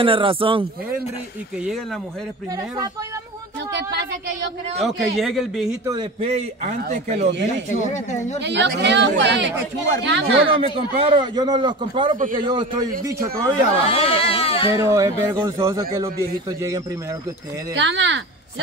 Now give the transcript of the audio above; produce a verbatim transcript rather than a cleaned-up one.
Tiene razón. Henry, y que lleguen las mujeres primero. Lo que pasa es que yo creo o que, que llegue el viejito de Pey antes que los bichos. Yo creo que yo no me comparo, yo no los comparo porque yo estoy bicho todavía, ¿va? Pero es vergonzoso que los viejitos lleguen primero que ustedes. Cama.